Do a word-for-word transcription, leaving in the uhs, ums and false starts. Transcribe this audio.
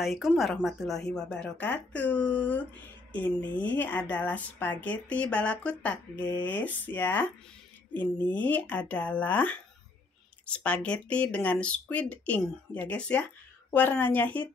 Assalamualaikum warahmatullahi wabarakatuh. Ini adalah spaghetti balakutak guys ya. Ini adalah spaghetti dengan squid ink ya guys ya. Warnanya hitam.